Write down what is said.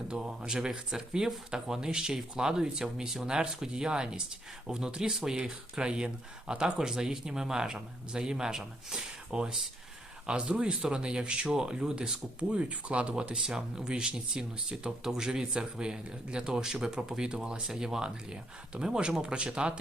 До живих церквів, так вони ще й вкладаються в місіонерську діяльність внутрі своїх країн, а також за їхніми межами, за її межами. Ось. А з другої сторони, якщо люди скупують вкладуватися у вічні цінності, тобто в живі церкви, для того, щоб проповідувалася Євангелія, то ми можемо прочитати.